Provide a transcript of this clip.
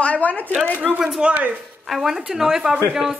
I wanted to That's Ruben's wife. I wanted to know if Aubrey Jones.